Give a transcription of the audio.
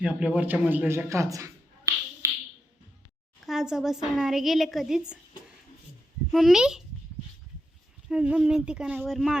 हे आपल्या वरच्या मजल्याच्या काचा. काचा बसवणारे गेले कधीच. मम्मी, मम्मी ती का नाही वर.